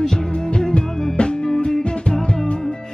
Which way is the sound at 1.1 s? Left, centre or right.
Left.